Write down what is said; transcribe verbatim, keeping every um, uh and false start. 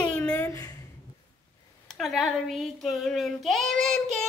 Gaming. I'd rather be gaming, gaming, gaming.